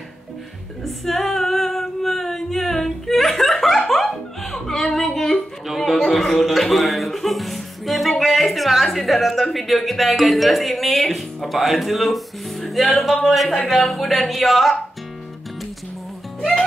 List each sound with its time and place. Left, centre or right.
0.8 s female singing: centre
3.9 s music: centre
13.7 s speech: centre
16.3 s music: centre